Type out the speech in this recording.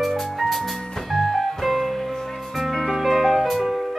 (no speech)